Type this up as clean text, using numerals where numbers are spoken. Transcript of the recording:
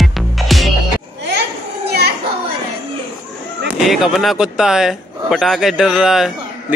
एक अपना कुत्ता है, पटाखे डर रहा है।